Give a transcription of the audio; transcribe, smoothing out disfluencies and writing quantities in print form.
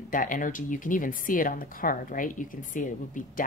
That energy, you can even see it on the card, right? You can see it would be